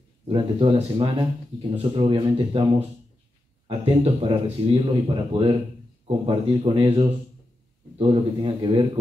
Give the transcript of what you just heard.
Durante toda la semana y que nosotros obviamente estamos atentos para recibirlos y para poder compartir con ellos todo lo que tenga que ver.